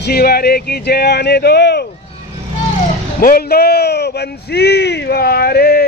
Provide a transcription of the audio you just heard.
बंसी वारे की जय आने दो, बोल दो बंसी वारे।